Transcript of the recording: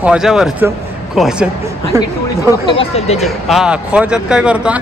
खोजा भरतो, खोज्यात. हा, खोज्यात काय करतो?